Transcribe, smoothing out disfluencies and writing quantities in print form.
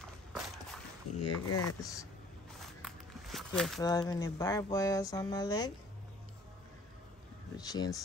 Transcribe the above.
Yeah, guys. Be careful of any barbed wires on my leg. The chains.